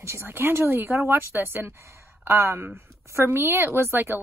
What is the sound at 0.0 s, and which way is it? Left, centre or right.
Speech, right.